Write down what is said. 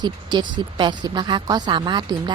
70 80 นะคะ ก็สามารถดื่มได้